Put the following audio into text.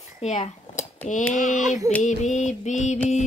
Yeah. A, B, B, B, B.